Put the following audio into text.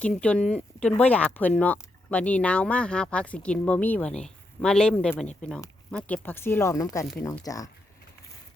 กินจนบ่อยากเพิ่นเนาะบัดนี้หนาวมาหาผักสิกินบ่มีบัดนี้มาเล่มได้บัดนี้พี่น้องมาเก็บผักซีล้อมน้ำกันพี่น้องจ๋า